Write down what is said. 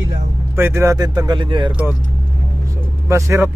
Ilaw. Pwede natin tanggalin yung aircon. So, mas hirap.